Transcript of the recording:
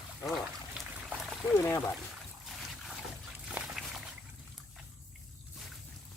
เออ คือแน่บัด